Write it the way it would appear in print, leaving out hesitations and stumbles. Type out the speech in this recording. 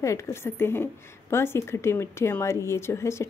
Add कर सकते हैं। बस ये खट्टे मीठे हमारी ये जो है।